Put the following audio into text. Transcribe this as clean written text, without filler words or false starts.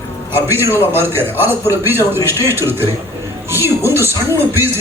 ಆ ಬೀಜಗಳೆಲ್ಲ ಮಾರ್ತಾರೆ. ಆಲದ ಮರದ ಬೀಜ ಅಂದ್ರೆ ಇಷ್ಟೇ ಇಷ್ಟು ಇರುತ್ತೆ. ಈ ಒಂದು ಸಣ್ಣ ಬೀಜ.